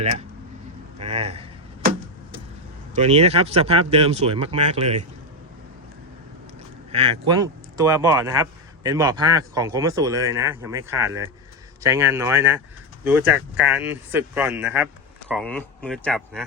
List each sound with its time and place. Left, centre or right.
0.9 s arrow: centre
2.9 s speech: centre
6.9 s speech: centre